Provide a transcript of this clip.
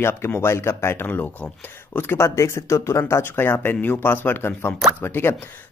आपके मोबाइल का pattern lock हो। उसके बाद देख सकते हो तुरंत आ चुका है यहाँ पे new password, confirm password, ठीक है।